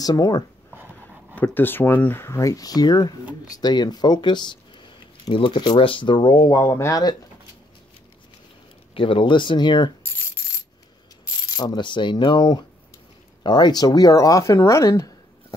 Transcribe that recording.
Some more. Put this one right here. Stay in focus. Let me look at the rest of the roll while I'm at it. Give it a listen here. I'm going to say no. All right, so we are off and running.